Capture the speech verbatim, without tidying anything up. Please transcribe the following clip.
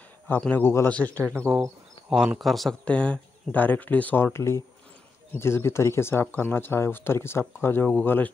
अपने Google assistant को on कर सकते हैं डायरेक्टली, शॉर्टली, जिस भी तरीके से आप करना चाहें उस तरीके से आपका जो गूगल।